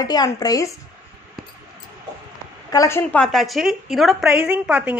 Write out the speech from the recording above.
And price collection பார்த்தாச்சு. இதோட pricing பார்த்தீங்க.